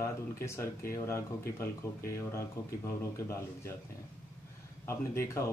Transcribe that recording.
बाद उनके सर के और आंखों की पलकों के और आंखों की भंवरों के बाल उठ जाते हैं। आपने देखा।